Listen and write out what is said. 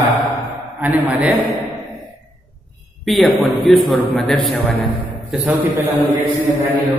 આને મારે P upon Q સ્વરૂપમાં દર્શાવવાના છે. તો સૌથી પહેલા હું x ને ધારી લઉં.